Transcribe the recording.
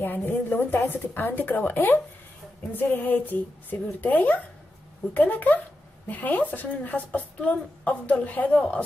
يعني إيه لو انت عايزه تبقى عندك روقان، انزلي هاتي سبرتايه وكنكه نحاس، عشان النحاس أصلا أفضل حاجة.